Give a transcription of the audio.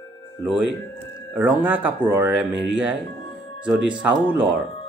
লৈ ৰঙা কাপোৰেৰে মেৰিয়াই যদি চাউলৰ।